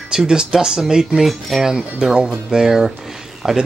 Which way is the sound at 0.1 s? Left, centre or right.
Centre.